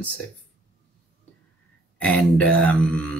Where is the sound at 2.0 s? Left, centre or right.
Centre.